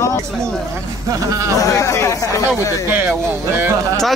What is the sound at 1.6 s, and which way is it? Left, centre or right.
Speech, left.